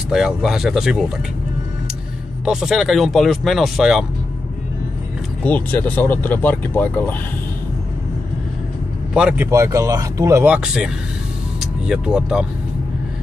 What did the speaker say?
Ja vähän sieltä sivultakin. Tuossa selkäjumppa oli just menossa ja Kultsia tässä odottelen parkkipaikalla tulevaksi. Ja tuota,